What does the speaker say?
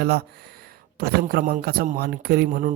प्रथम क्रमांकाचा मानकरी म्हणून.